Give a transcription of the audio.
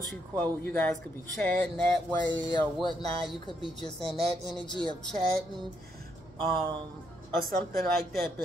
You quote, you guys could be chatting that way or whatnot. You could be just in that energy of chatting, or something like that.